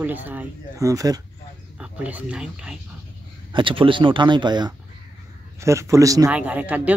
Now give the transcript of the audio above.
Police आई। हाँ, फिर? अब पुलिस नहीं उठाई पाओ। अच्छा, पुलिस ने उठा नहीं पाया। फिर पुलिस ने हमारे घरे कर दो।